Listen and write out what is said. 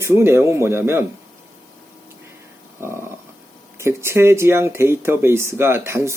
주 내용은 뭐냐면 객체지향 데이터베이스가 단순